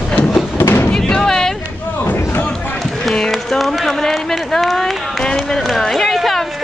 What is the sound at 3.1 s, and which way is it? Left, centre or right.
Run, centre.